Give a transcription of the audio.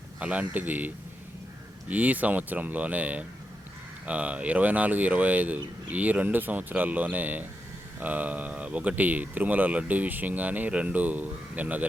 అలాంటిది ఈ సంవత్సరంలోనే 24, 25 ఈ 2 సంవత్సరాల్లోనే ఒకటి తిరుమల లడ్డు విషయం కానీ, రెండు నిన్న.